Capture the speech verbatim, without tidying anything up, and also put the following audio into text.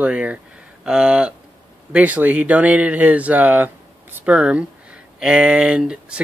Here. Uh, basically, he donated his uh, sperm and.